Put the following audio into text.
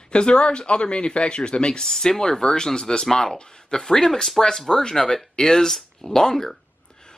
Because there are other manufacturers that make similar versions of this model. The Freedom Express version of it is longer.